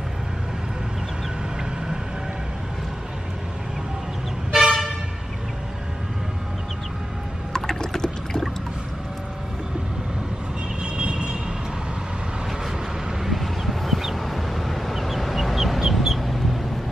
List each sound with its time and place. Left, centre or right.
4.5 s toot: centre
7.5 s rowboat: centre
10.8 s vehicle: right
13.2 s a sound: centre